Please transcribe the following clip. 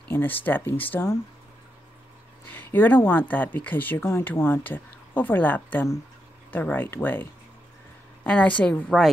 In a stepping stone. You're going to want that because you're going to want to overlap them the right way. And I say right.